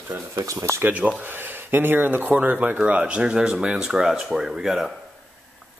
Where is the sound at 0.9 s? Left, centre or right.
Right.